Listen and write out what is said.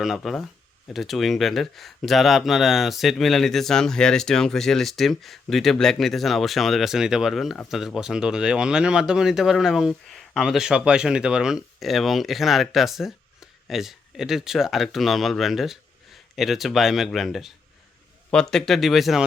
আপনারা। এটা হচ্ছে উইং ব্র্যান্ডের। যারা আপনারা সেট মিলা নিতে চান, হেয়ার স্টিম এবং ফেসিয়াল স্টিম দুইটা ব্ল্যাক নিতে চান, অবশ্যই আমাদের কাছে নিতে পারবেন। আপনাদের পছন্দ অনুযায়ী অনলাইনের মাধ্যমে নিতে পারবেন এবং আমাদের শপে এসেও নিতে পারবেন। এবং এখানে আরেকটা আছে, এই যে এটা হচ্ছে আরেকটু নর্মাল ব্র্যান্ডের, এটা হচ্ছে বায়োম্যাক ব্র্যান্ডের। প্রত্যেকটা ডিভাইসের আমাদের।